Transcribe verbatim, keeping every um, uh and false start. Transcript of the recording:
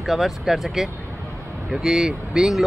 Covers कर सके, क्योंकि बीइंग।